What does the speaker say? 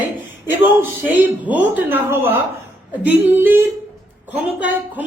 এবং সেই ভোট না হওয়া দিল্লির ক্ষমতায়।